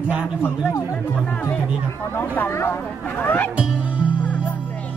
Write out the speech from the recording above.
แท้มีความเป็นลูกทุ่งหนึ่งตัวผมเช่นเคยนี้ครับ น้องกันมา